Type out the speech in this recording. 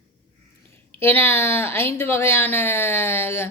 என 5 வகையான.